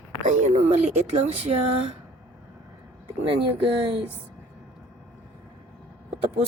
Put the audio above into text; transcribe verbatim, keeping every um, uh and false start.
Ayan, oh, maliit lang siya. Tingnan niyo, guys. Tapos.